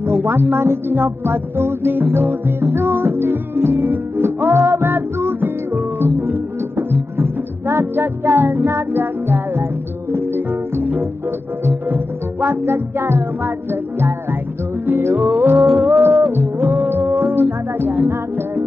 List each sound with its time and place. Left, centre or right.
0.0 s speech: right
5.9 s music: right
15.6 s music: centre
15.9 s music: right